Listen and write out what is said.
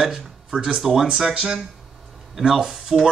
For just the one section, and now 4